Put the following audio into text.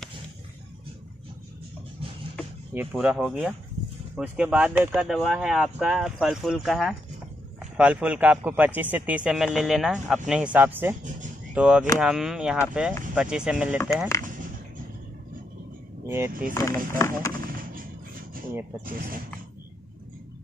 ये पूरा हो गया। उसके बाद का दवा है आपका फल फूल का है। फल फूल का आपको 25 से 30 ml ले लेना है अपने हिसाब से। तो अभी हम यहाँ पे 25 ml लेते हैं। ये 30 ml का है, ये 25 है।